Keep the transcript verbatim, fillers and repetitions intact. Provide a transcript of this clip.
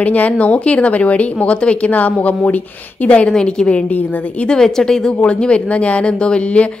ഞാൻ നോക്കിയിരുന്ന പരിപാടി മുഖത്ത് വെക്കുന്ന ആ മുഖം മൂടി ഇതായിരുന്നു എനിക്ക് വേണ്ടിയിരുന്നത്. ഇത് വെച്ചിട്ട് ഇത് പൊളിഞ്ഞു വരുന്ന ഞാനെന്തോ വലിയ.